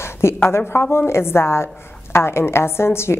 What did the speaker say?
The other problem is that in essence, you